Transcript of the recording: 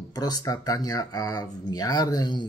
Prosta, tania, a w miarę